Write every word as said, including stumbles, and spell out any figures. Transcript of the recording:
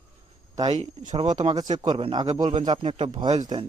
তাই সর্বপ্রথম আগে চেক করবেন, আগে বলবেন যে আপনি একটা ভয়েস দেন।